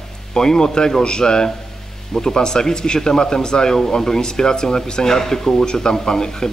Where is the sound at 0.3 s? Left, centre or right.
Left.